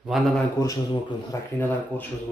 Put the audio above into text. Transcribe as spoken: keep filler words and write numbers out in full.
Vannalarni ko'rishimiz mumkin, rakovinalarni ko'rishimiz.